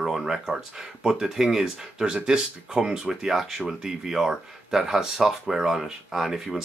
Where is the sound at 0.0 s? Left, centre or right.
Centre.